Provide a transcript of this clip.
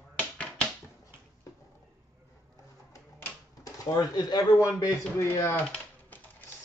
Or is everyone basically